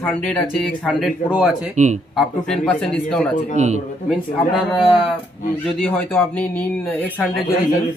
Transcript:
100 আছে, X100 pro আছে, up to 10% discount আছে। মিনস আপনার যদি হয়তো আপনি নিন, X100 যদি নিন।